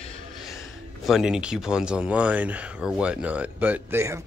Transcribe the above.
Find any coupons online or whatnot. But they have